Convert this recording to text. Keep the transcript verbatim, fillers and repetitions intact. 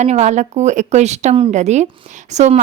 కానీ వాళ్ళకు ఎక్కువ ఇష్టం ఉండదు. సో.